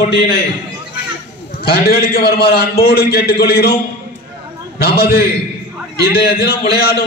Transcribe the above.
போட்டியினை கண்டுகளிக்க வருமாறு அன்போடு கேட்டுக்கொள்கிறோம். நமது இன்றைய தினம் விளையாடும்.